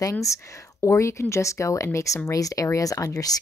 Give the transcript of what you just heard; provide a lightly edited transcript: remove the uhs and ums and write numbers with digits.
things, or you can just go and make some raised areas on your skin.